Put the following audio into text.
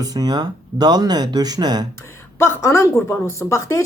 Ya? Dal ne? Döş ne? Bax, anan qurban olsun. Bax.